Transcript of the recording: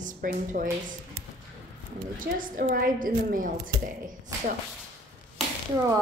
Spring Toys. And it just arrived in the mail today. So throw